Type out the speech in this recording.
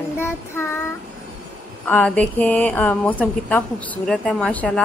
था। देखें मौसम कितना खूबसूरत है माशाल्लाह।